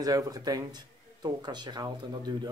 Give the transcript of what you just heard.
Over getankt, tolkastje gehaald en dat duurde.